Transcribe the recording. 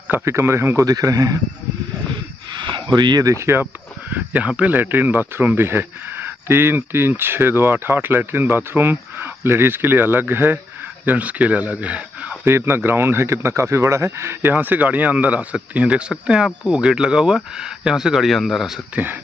काफ़ी कमरे हमको दिख रहे हैं। और ये देखिए आप, यहाँ पे लैट्रिन बाथरूम भी है। 3 3 6 2 8 8 latrine bathroom ladies के लिए अलग है, जेंट्स के लिए अलग है। और ये इतना ग्राउंड है, कितना काफ़ी बड़ा है। यहाँ से गाड़ियाँ अंदर आ सकती हैं, देख सकते हैं आपको वो गेट लगा हुआ, यहाँ से गाड़ियाँ अंदर आ सकती हैं।